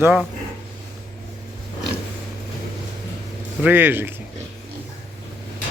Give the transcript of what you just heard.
Да? Рижики.